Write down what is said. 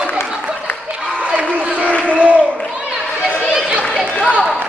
I will serve the Lord. Voy a servir al Señor.